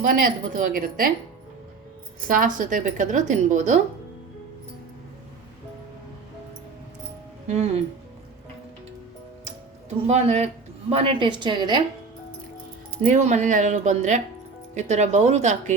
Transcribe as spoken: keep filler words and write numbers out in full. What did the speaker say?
ತುಂಬಾ ಅದ್ಭುತವಾಗಿರುತ್ತೆ. ಸಾಸ್ ಜೊತೆ ಬೇಕಾದರೂ ತಿನ್ಬೋದು. ಹ್ಞೂ ತುಂಬ ಅಂದರೆ ತುಂಬಾ ಟೇಸ್ಟಿಯಾಗಿದೆ. ನೀವು ಮನೇಲಿ ಯಾರಾದ್ರು ಬಂದರೆ ಈ ಥರ ಬೌಲ್ಗೆ ಹಾಕಿ.